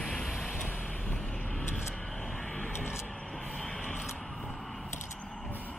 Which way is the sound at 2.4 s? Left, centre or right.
Left.